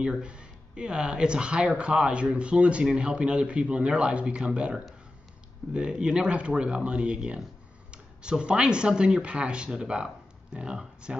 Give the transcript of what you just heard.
It's a higher cause. You're influencing and helping other people in their lives become better. You never have to worry about money again. So find something you're passionate about. Now, it sounds